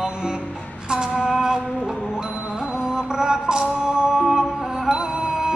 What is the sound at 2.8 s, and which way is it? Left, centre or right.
Music, centre.